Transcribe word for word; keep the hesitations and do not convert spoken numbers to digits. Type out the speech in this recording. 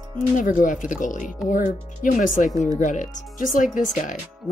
Never go after the goalie, or you'll most likely regret it. Just like this guy.